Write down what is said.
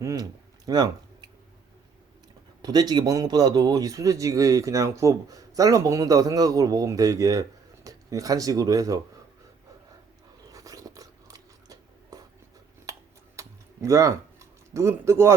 그냥 부대찌개 먹는 것보다도 이 수제찌개 그냥 구워 삶아 먹는다고 생각으로 먹으면 돼. 이게 그냥 간식으로 해서. 이게 뜨거워.